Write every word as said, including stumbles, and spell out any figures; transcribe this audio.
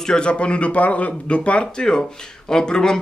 Ať zapadnu do, par- do party, jo. Ale problém.